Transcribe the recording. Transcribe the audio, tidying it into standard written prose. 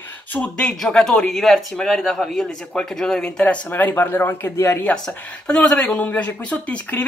Su dei giocatori diversi, magari da Favilli, se qualche giocatore vi interessa, magari parlerò anche di Arias. Fatemelo sapere con un mi piace qui sotto, iscrivetevi.